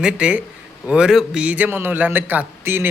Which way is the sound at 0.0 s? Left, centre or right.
Right.